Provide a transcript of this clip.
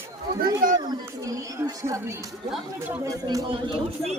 Government of West Bengal की ओर से।